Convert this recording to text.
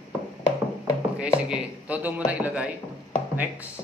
Okay, sige. Todo mo na ilagay. Next.